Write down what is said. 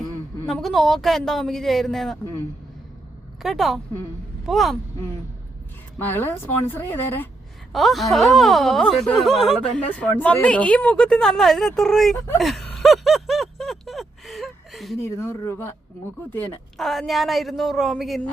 നമുക്ക് നോക്കാം എന്താ മമ്മിക്ക് ചേരുന്നേന്ന്. കേട്ടോ, പോവാം. മകള് സ്പോൺസർ ചെയ്തേരെ. ഓഹോ. മകള് തന്നെ സ്പോൺസർ. മമ്മി, ഈ മുഖത്തി നല്ല, ഇതിന് എത്ര രൂപ? ഇതിന് 200 രൂപ മൂക്കുത്തിയേന്. ഞാൻ 200 രൂപ മമ്മിക്ക്.